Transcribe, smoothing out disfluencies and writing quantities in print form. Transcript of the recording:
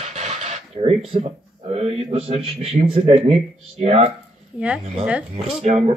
Yes, it does. Cool.